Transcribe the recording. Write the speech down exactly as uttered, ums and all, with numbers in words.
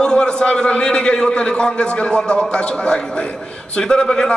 ಮೂರುವರೆ ಸಾವಿರ ಲೀಡಿಗೆ ಇವತ್ತಲ್ಲಿ ಕಾಂಗ್ರೆಸ್ ಗೆಲ್ಲುವಂತ ಅವಕಾಶ ಆಗಿದೆ. ಸೊ ಇದರ ಬಗ್ಗೆ.